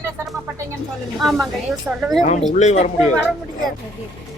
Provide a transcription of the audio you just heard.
சிரமப்பட்டீங்கன்னு சொல்லுங்க. ஆமாங்க, ஐயோ சொல்லவே ஆமா, உள்ளே வர முடியாது. வர முடியாது.